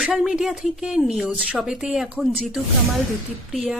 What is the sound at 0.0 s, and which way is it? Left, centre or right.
A woman's voice, centre.